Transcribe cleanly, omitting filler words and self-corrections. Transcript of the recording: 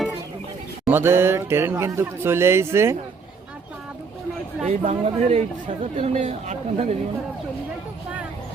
আমাদের ট্রেন কিন্তু চলে আইছে। এই বাংলাদেশের এই শাখা ট্রেনে আটকান থাকে জীবনে।